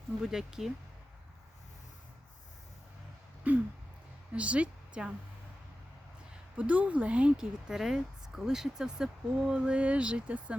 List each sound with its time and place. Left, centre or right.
0.2 s a woman's voice: centre
3.5 s a sound: right
4.4 s a woman's voice: centre
6.6 s a woman's voice: right